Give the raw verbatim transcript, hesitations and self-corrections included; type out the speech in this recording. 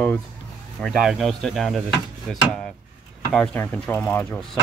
And we diagnosed it down to this, this uh, power steering control module. So.